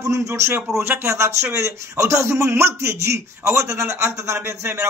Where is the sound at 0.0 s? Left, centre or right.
Right.